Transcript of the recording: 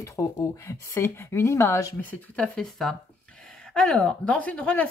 Trop haut. C'est une image, mais c'est tout à fait ça. Alors, dans une relation